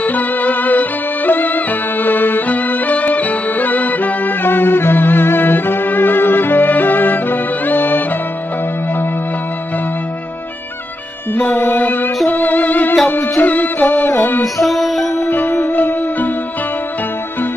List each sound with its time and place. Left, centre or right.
0.0 s music: left
11.3 s music: left
14.4 s music: centre
15.2 s music: left